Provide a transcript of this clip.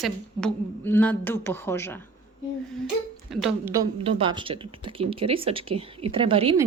Це на Д похожа. Д. Добав ще тут такі рисочки. І треба рівненько.